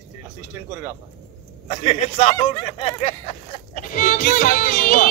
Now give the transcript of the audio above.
Assistant choreographer. 21 साल के युवा।